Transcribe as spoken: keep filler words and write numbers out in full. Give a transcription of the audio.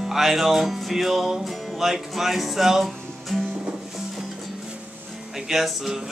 I don't feel like myself. I guess.